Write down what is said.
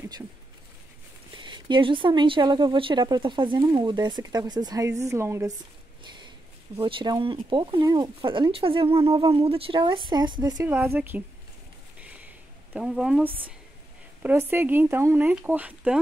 Gente. E é justamente ela que eu vou tirar pra eu tá fazendo muda, essa que tá com essas raízes longas. Vou tirar um pouco, né? Além de fazer uma nova muda, tirar o excesso desse vaso aqui. Então, vamos prosseguir, então, né? Cortando.